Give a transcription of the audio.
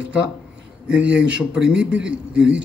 E gli insopprimibili diritti.